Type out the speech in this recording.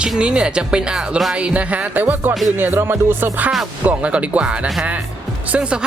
ชิ้นนี้เนี่ยจะเป็นอะไรนะฮะ แต่ว่าก่อนอื่นเนี่ยเรามาดูสภาพกล่องกันก่อนดีกว่านะฮะ ซึ่งสภาพ